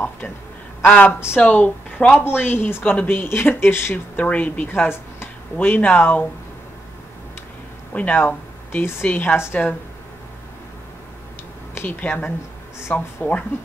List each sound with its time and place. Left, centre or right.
0.8 s speech: left
2.2 s speech: left
4.2 s speech: left
7.9 s speech: left
11.7 s a woman's voice: left